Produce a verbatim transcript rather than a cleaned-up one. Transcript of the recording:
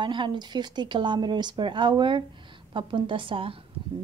one hundred fifty kilometers per hour papunta sa